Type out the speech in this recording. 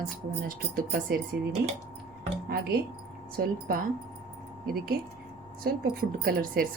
ಒಂದು ಸ್ಪೂನಷ್ಟು ತುಪ್ಪ ಸೇರಿಸಿದ್ದೀನಿ. ಹಾಗೆ ಸ್ವಲ್ಪ ಇದಕ್ಕೆ ಸ್ವಲ್ಪ ಫುಡ್ ಕಲರ್.